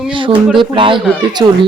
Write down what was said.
সন্ধে প্রায় হতে চলল।